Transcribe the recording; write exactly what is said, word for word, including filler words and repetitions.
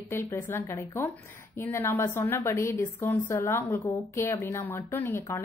Retail ப்ரைஸ்லாம் கிடைக்கும். இந்த நம்ம சொன்னபடி டிஸ்கவுண்ட்ஸ் எல்லாம் உங்களுக்கு ஓகே அப்படின்னா மட்டும் நீங்கள் கான்டாக்ட்.